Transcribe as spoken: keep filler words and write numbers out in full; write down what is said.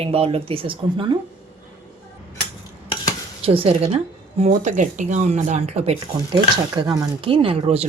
బౌల్లోకి తీసేసుకుంటున్నాను. చూసారు కదా, మూత గట్టిగా ఉన్న దాంట్లో పెట్టుకుంటే చక్కగా మనకి నెల రోజులు.